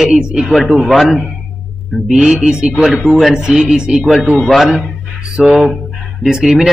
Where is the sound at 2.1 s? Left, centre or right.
Centre.